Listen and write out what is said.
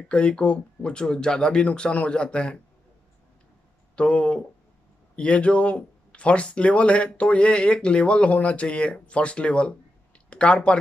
कई को कुछ ज़्यादा भी नुकसान हो जाते हैं। तो ये जो फर्स्ट लेवल है, तो ये एक लेवल होना चाहिए, first level car.